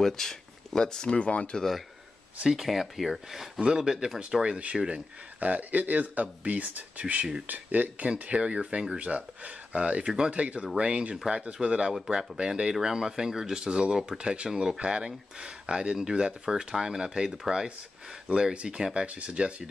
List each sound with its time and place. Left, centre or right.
0.0 s speech: centre; by 1.6 s left
2.5 s speech: centre
4.4 s speech: right
8.1 s speech: right